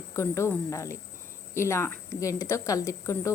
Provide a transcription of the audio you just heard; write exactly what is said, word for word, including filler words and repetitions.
కుంటూ ఉండాలి. ఇలా గెంటితో కలిదిప్పుకుంటూ.